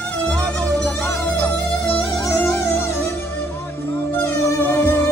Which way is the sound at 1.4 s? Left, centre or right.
Centre.